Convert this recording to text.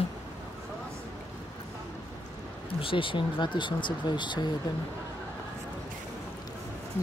Wrzesień 2021.